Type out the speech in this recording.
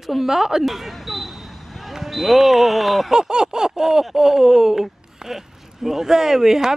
Martin. Oh! Well, there we have.